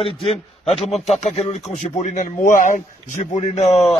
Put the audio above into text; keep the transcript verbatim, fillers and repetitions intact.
الوالدين هاد المنطقة قالوا لكم جيبوا لنا المواعن، جيبوا لنا.